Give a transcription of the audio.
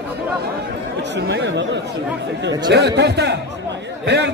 To'xta.